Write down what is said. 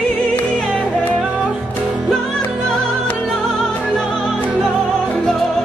Yeah. Lord, Lord, Lord, Lord, Lord, Lord.